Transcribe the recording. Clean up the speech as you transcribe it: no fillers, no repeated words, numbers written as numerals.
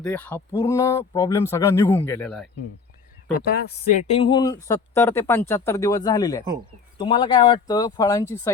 हा पूर्ण प्रॉब्लेम सगळा निघून गेलेला आहे. आता सेटिंग होऊन 70 ते 75 दिवस झालेले आहेत. हो. तुम्हाला काय वाटतं, फळांची?